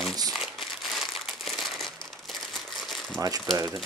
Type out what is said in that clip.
Much better than